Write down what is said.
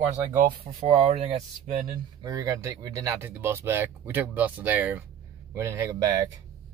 Watched like golf for 4 hours and got suspended. We did not take the bus back. We took the bus there. We didn't take it back.